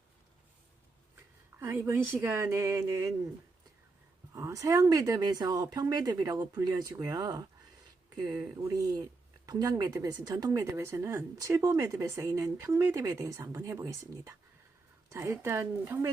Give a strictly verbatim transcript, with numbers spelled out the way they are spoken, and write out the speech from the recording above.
아, 이번 시간에는 어, 서양 매듭에서 평매듭이라고 불려지고요. 그 우리 동양 매듭에서, 전통 매듭에서는 칠보 매듭에 쓰이는 평매듭에 대해서 한번 해보겠습니다. 자, 일단 평매듭.